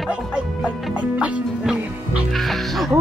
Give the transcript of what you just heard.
Ay, ay, ay, ay, ay.